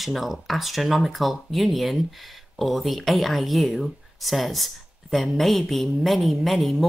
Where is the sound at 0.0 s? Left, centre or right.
Centre.